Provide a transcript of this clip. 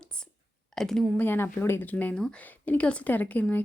അതിന് മുമ്പ് ഞാൻ അപ്ലോഡ് ചെയ്തിട്ടുണ്ടായിരുന്നു. എനിക്ക് കുറച്ച് തിരക്കായിരുന്നു.